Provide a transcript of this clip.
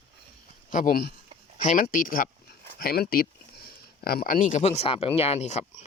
ครับผม ให้มันติดครับ ให้มันติด อันนี้ก็เพิ่งสาบไปของยานี่ครับ